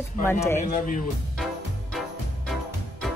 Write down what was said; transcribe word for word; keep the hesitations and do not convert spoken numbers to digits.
Monday. Bye, Mommy, love you.